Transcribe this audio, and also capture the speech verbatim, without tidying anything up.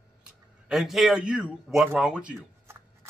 And tell you what's wrong with you.